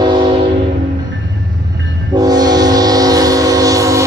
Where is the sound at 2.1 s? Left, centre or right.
Centre.